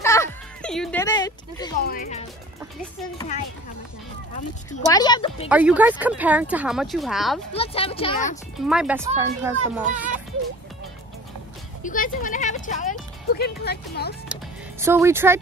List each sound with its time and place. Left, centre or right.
0.0 s music: centre
1.8 s speech: centre
4.4 s speech: centre
5.5 s speech: centre
7.5 s speech: centre
8.6 s speech: centre
11.8 s speech: centre
14.3 s speech: centre